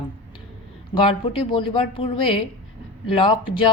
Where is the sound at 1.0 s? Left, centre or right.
Left.